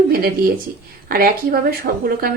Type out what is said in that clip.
বেঁধে দিয়েছি। আর একইভাবে সবগুলোকে আমি